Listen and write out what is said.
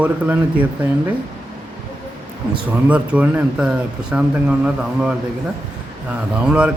కోరికలన్నీ తీరుతాయండి. స్వామివారు చూడండి ఎంత ప్రశాంతంగా ఉన్నారు రాములవారి దగ్గర. రాములవారి.